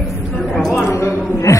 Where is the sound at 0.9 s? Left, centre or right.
Left.